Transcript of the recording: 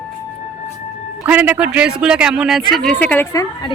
ওখানে দেখো ড্রেসগুলো কেমন আছে, ড্রেসের কালেকশন। আর।